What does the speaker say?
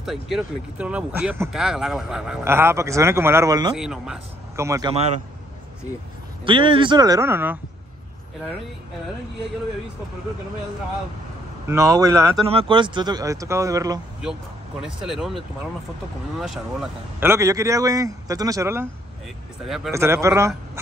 Y quiero que le quiten una bujía para acá. Ajá, para que suene como el árbol, ¿no? Sí, nomás. Como el Camaro. Sí. ¿Tú ya habías visto el alerón o no? El alerón ya lo había visto, pero creo que no me habías grabado. No, güey, la neta no me acuerdo si te había tocado de verlo. Yo con este alerón me tomaron una foto comiendo una charola acá. Es lo que yo quería, güey. ¿Traerte una charola? Estaría perro. Estaría perro.